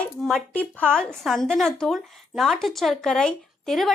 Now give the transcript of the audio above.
மட்டிப்பால், சந்தனத்தூள், நாட்டு சர்க்கரை,